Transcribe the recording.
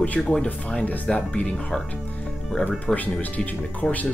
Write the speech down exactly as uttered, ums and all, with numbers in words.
What you're going to find is that beating heart, where every person who is teaching the courses